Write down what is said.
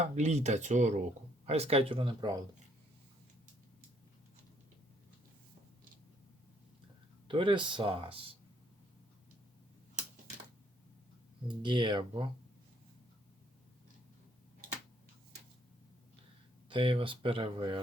Літа цього року. Хай скажуть руни правду. Торісас. Гебо. Тейвас перевер.